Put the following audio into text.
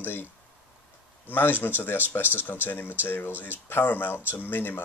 The management of the asbestos containing materials is paramount to minimise.